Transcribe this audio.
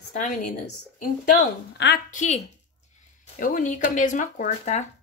Tá, meninas? Então, aqui eu uni com a mesma cor, tá?